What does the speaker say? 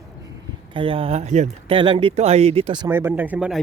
Kaya yun. Kaya lang dito ay dito sa may bandang simbahan ay.